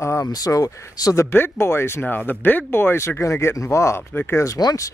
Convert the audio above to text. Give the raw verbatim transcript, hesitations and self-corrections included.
Um, so, so the big boys now, the big boys are gonna get involved, because once,